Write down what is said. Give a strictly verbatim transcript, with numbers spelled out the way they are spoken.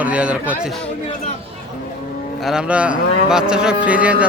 দুই হাজার পঁচিশ। আর আমরা বাচ্চা সব ফ্রিজিয়ান।